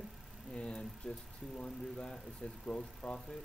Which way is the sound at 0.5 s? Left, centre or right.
Left.